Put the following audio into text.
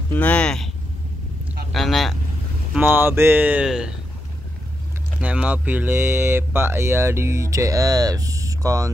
Neh. Enek mobil. Nek mobile Pak Yadi CS.